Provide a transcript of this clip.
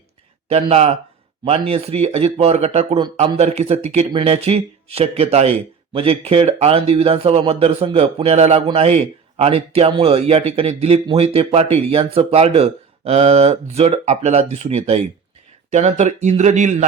त्यांना माननीय श्री अजित पवार गटाकडून आमदारकीचं तिकीट मिळण्याची शक्यता आहे. म्हणजे खेड आळंदी विधानसभा मतदारसंघ पुण्याला लागून आहे आणि त्यामुळं या ठिकाणी दिलीप मोहिते पाटील यांचं पारडं जड आपल्याला दिसून येत आहे. त्यानंतर इंद्रनील.